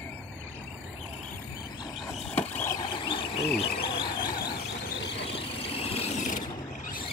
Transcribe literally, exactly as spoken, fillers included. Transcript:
Ooh.